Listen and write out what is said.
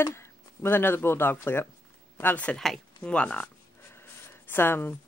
With another bulldog flip. I just said, hey, why not? Some